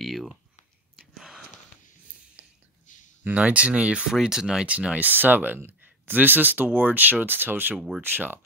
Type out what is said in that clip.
1983 to 1997. This is the Ward Shirts Township Workshop.